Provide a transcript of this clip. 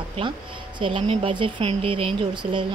பார்க்கலாம். ஸோ எல்லாமே budget friendly range. ஒரு சிலதெல்லாம்.